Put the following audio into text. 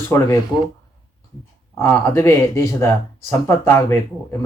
ಉಳಿಸ್ಕೊಳ್ಬೇಕು, ಅದುವೇ ದೇಶದ ಸಂಪತ್ತಾಗಬೇಕು ಎಂಬ.